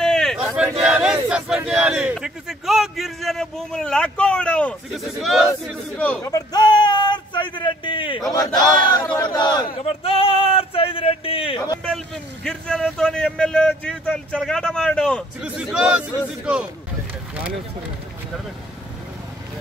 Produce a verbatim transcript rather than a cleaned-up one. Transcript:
Suspend చేయాలి, suspend చేయాలి. సిగ్గు సిగ్గు గిరిజన భూములు లాక్కోవడం. సిగ్గు సిగ్గు సిగ్గు సిగ్గు. ఖబర్దార్ సైదిరెడ్డి, ఖబర్దార్ ఖబర్దార్ ఖబర్దార్ సైదిరెడ్డి. ఎమ్మెల్యే గిరిజనులతోని ఎమ్మెల్యే జీవితాలు చెలగాటమాడడం. సిగ్గు సిగ్గు సిగ్గు సిగ్గు.